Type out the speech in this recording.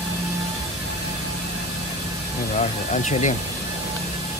620，按确定。